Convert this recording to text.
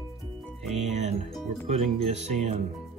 And we're putting this in.